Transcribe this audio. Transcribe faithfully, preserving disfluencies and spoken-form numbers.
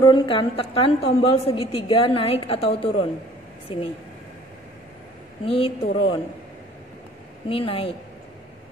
Turunkan, tekan tombol segitiga naik atau turun. Sini. Ini turun. Ini naik.